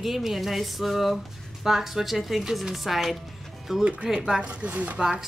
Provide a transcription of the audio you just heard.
Gave me a nice little box, which I think is inside the Loot Crate box because these boxes.